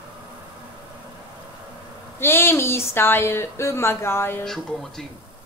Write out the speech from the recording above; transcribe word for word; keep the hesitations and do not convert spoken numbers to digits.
Remi-Style, immer geil. Choupo-Moting.